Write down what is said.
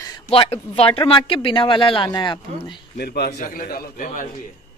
Water mark के बिना वाला लाना है आपने। मेरे पास है।